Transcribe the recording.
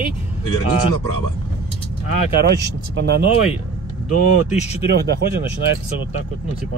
Поверните направо. Короче, типа на новой до 1004 доходе начинается вот так вот, ну, типа.